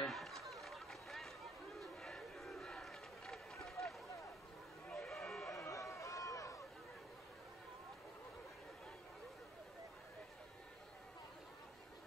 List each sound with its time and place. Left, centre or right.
0.0 s run: centre
4.9 s a sound: centre
5.7 s run: left